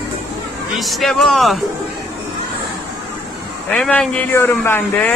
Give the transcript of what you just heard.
İşte bu. Hemen geliyorum ben de.